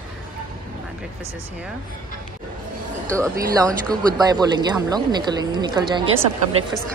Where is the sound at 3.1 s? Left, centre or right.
Centre.